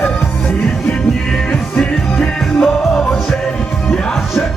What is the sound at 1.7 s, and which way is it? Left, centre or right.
Music, left.